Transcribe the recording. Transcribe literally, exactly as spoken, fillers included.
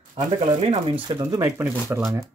அந்த கலர்லேயும் நம்ம இன்ஸ்கர்ட் வந்து மேக் பண்ணி கொடுத்துர்லாங்க.